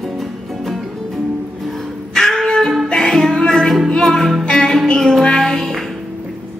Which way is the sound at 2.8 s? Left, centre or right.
Centre.